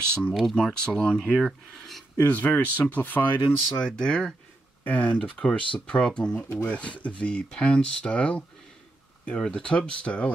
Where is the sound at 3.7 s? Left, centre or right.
Centre.